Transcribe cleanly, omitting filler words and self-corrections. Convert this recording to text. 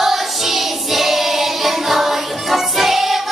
Рощи зеленой.